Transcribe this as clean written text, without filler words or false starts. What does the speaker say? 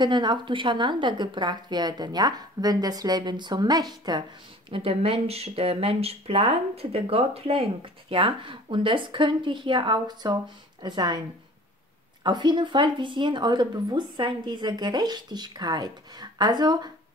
Können auch durcheinander gebracht werden, ja, wenn das Leben so möchte. Der Mensch plant, der Gott lenkt, ja, und das könnte hier auch so sein. Auf jeden Fall, wir sehen eure Bewusstsein dieser Gerechtigkeit. Also